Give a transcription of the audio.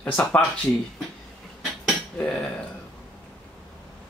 Essa parte.